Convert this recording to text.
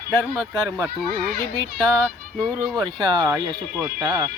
ಧರ್ಮ ಕರ್ಮ ತೂಗಿ ಬಿಟ್ಟ, 100 ವರ್ಷ ಆಯಸ್ಸು ಕೊಟ್ಟ.